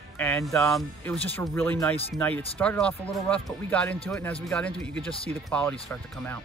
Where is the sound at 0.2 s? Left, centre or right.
Centre.